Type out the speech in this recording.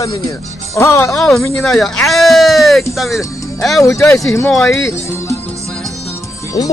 Menina. Ó, os meninos aí, ó. Eita, menina. É os dois irmãos aí. Um